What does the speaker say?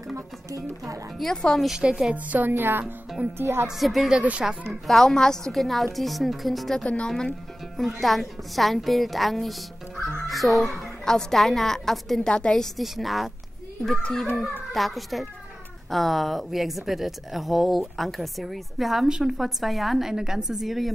Macht das Gegenteil an. Hier vor mir steht jetzt Sonja und die hat diese Bilder geschaffen. Warum hast du genau diesen Künstler genommen und dann sein Bild eigentlich so auf den dadaistischen Art übertrieben dargestellt? We exhibited a whole Anker series. Wir haben schon vor 2 Jahren eine ganze Serie.